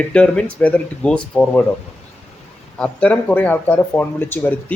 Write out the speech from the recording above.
Determines whether it goes forward or not. അത്തരം കുറേ ആൾക്കാരെ ഫോൺ വിളിച്ച് വരുത്തി.